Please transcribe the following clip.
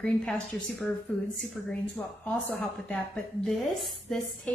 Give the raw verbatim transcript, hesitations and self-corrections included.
Green Pasture Superfoods, Super Greens will also help with that. But this, this